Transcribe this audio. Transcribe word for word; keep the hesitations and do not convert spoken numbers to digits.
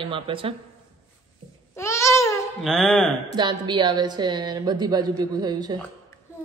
આપે છે. હા. દાંત બી આવે છે અને બધી બાજુ ભેગું થયું છે.